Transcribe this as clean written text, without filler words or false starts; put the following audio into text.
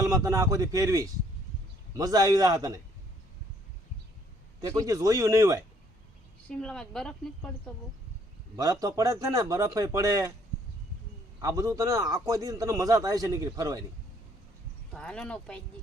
તને આખો દી ફેરવીશ, મજા આવી જાય તને. તે કોઈ દી જોયું નહીં હોય. શિમલામાં બરફ નથી પડતો બહુ? બરફ તો પડે જ છે ને, બરફ પડે. આ બધું તને આખો દી તને મજા જ આવે છે નીકળી ફરવાની. તો હાલો નો પાઈ.